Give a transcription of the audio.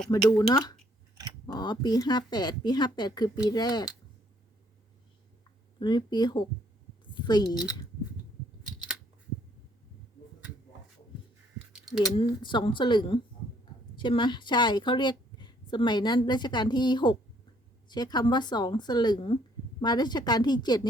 มาดูเนาะ อ๋อ ปี58ปี58คือปีแรก นี่ปี64เหรียญ2 สลึง ใช่ไหมใช่เขาเรียกสมัยนั้นรัชกาลที่6ใช้คำว่า2 สลึง มารัชกาลที่7